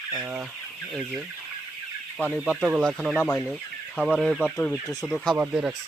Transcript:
এই যে পানির পাত্রগুলো এখনো নামাই নেই, খাবারের পাত্রের ভিতরে শুধু খাবার দিয়ে রাখছি।